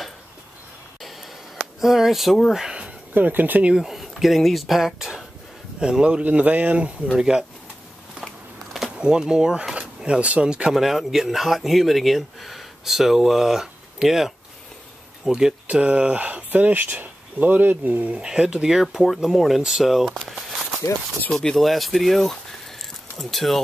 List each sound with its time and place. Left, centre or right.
1.8 s speech: centre
2.5 s speech: centre
3.2 s speech: right
3.6 s speech: centre
8.9 s speech: centre
10.7 s a man's voice: centre; by 18.2 s right
18.2 s speech: centre
21.3 s speech: centre